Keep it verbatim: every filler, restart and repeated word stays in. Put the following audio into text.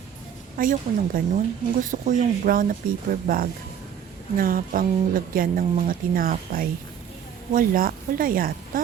Ayoko ng ganun. Gusto ko yung brown na paper bag na panglagyan ng mga tinapay. Wala, wala yata.